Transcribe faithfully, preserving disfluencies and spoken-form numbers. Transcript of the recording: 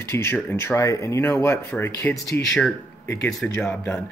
T-shirt and try it. And you know what? For a kid's t-shirt, it gets the job done.